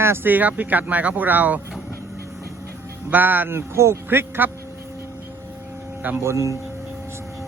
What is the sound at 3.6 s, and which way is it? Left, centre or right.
Speech, right.